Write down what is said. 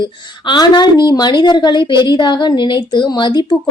ஆனால் நீ மனிதர்களை பெரிதாக நினைத்து மதிப்பு.